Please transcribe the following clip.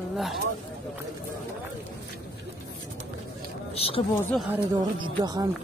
Ishqibozi xaridori juda ham.